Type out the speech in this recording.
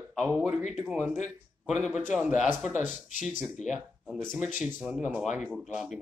ஒவ்வொரு வீட்டுக்கும் வந்து குறைஞ்சபட்சம் அந்த ஆஸ்பெஸ்டாஸ் ஷீட்ஸ் இருக்கு இல்லையா, அந்த சிமெண்ட் ஷீட்ஸ் வந்து நம்ம வாங்கி கொடுக்கலாம் அப்படின்னு.